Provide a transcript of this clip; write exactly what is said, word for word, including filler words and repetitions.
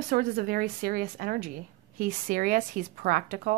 Swords is a very serious energy. He's serious. He's practical.